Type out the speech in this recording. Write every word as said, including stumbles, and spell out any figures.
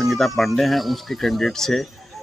संगीता पांडे हैं, उसके कैंडिडेट से।